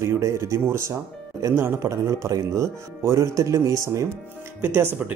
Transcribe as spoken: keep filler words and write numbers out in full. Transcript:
സ്ത്രീയുടെ രതിമൂർച്ച എന്നാണ് പഠനങ്ങൾ പറയുന്നത്. ഓരോരുത്തരിലും ഈ സമയം വ്യത്യാസപ്പെട്ടിരിക്കും.